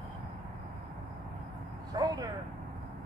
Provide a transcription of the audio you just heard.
Shoulder.